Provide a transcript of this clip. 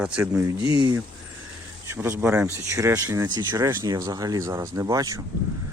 Бактерицидною дією. Чим розберемося, черешні на цій черешні я взагалі зараз не бачу.